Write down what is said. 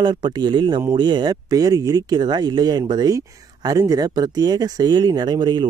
பட்டியலில் நம்முடைய பெயர் இருக்கிறதா இல்லையா என்பதை அறிந்திட பிரத்யேக செயலி நடைமுறையில்.